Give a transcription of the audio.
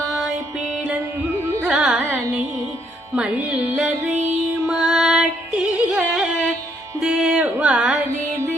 பிளந்தானை மல்லரை மாட்டிய தேவாதி.